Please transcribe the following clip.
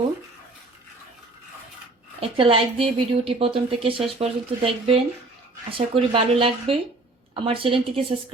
একটা লাইক দিয়ে ভিডিওটি প্রথম থেকে শেষ পর্যন্ত দেখবেন, আশা করি ভালো লাগবে। আমার চ্যানেলটিকে সাবস্ক্রাইব।